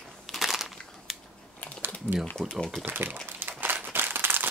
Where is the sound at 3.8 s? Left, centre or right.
Right.